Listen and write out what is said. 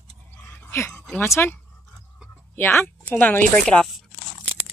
Here, you want one? Yeah? Hold on, let me break it off.